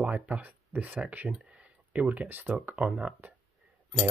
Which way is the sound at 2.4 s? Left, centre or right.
Right.